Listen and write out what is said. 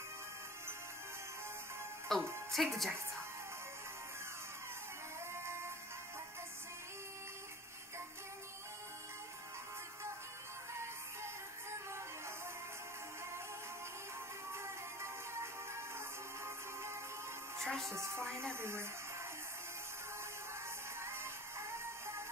Oh, take the jackets off. Trash is flying everywhere.